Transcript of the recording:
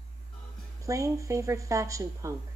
Playing favorite faction punk.